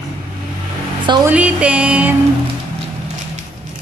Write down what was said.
So, ulitin.